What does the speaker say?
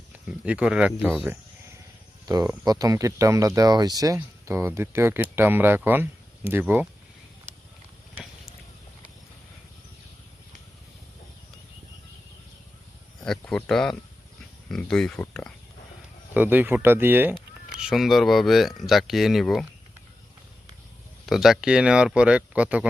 করে রাখতে হবে। তো প্রথম কিটটা আমরা দেওয়া হয়েছে, তো দ্বিতীয় কিটটা আমরা এখন দিব। এক ফোঁটা, দুই ফোঁটা। তো দুই ফোঁটা দিয়ে সুন্দরভাবে জাকিয়ে নিব। তো জাকিয়ে নেওয়ার পরে কতক্ষণ